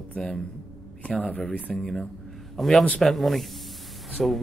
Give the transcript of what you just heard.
But you can't have everything, you know. And we haven't spent money, so.